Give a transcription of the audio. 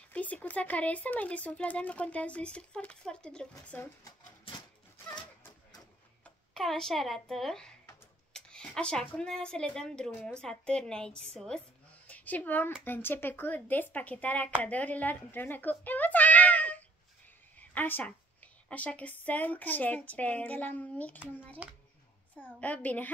Pisicuța care s-a mai desumflat, dar nu contează, este foarte, foarte drăguță. Cam așa arată. Așa, acum noi o să le dăm drumul, să atârne aici sus. Și vom începe cu despachetarea cadourilor împreună cu Evuța! Așa că să începem. De la mic la mare? Sau? Bine,